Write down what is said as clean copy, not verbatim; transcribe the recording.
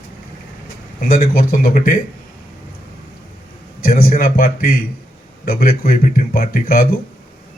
అందరినీ కోరుతుంది ఒకటే, జనసేన పార్టీ డబ్బులు ఎక్కువ పెట్టిన పార్టీ కాదు.